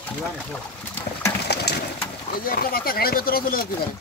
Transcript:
এই যে একটা বাচ্চা ঘাড়ে ভেতরে চলে যেতে পারে।